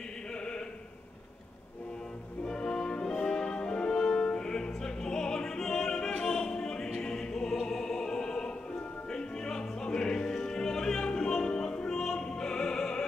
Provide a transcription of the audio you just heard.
E come un albero fiorito, e in piazza dei signori a fronte a fronte.